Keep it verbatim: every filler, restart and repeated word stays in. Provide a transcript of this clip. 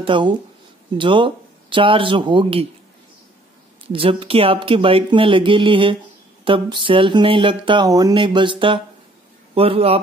हूँ जो चार्ज होगी, जबकि आपकी बाइक में लगेली है तब सेल्फ नहीं लगता, हॉर्न नहीं बजता और आप।